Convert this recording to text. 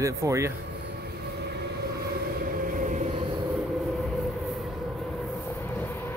It for you.